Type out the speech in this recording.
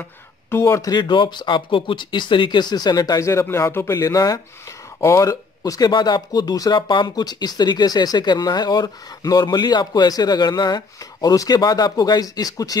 2 और 3 ड्रॉप्स आपको कुछ इस तरीके से सैनिटाइजर अपने हाथों पे लेना है और उसके बाद आपको दूसरा पाम कुछ इस तरीके से ऐसे करना है और नॉर्मली आपको ऐसे रगड़ना है। और उसके बाद आपको गाइज इस कुछ।